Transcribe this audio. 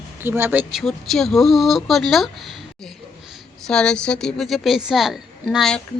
কিভাবে ছুটছে, হু হু হু করলো। সরস্বতী পুজো স্পেশাল নায়ক।